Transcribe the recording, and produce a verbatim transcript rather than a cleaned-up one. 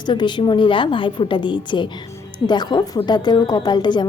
পিসিমণিরা ভাই ফোঁটা দিয়েছে। দেখো ফোঁটাতে ওর কপালটা যেমন।